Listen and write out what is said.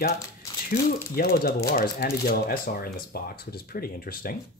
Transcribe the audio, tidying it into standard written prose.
Got two yellow double R's and a yellow SR in this box, which is pretty interesting.